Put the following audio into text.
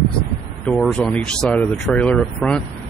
Doors on each side of the trailer up front.